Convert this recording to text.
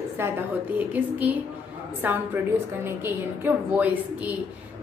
ज़्यादा होती है। किसकी? साउंड प्रोड्यूस करने की, यानी कि वॉइस की।